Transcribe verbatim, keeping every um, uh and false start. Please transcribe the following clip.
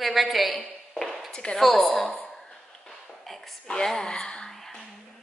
We're ready to get for on the Exhibitions Yeah. by Hanley.